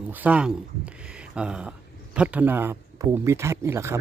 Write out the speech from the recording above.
สร้าง พัฒนาภูมิทัศน์นี่แหละครับ